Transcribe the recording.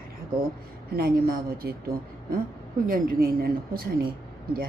잘하고 하나님 아버지 또 훈련 중에 있는 호산이 이제.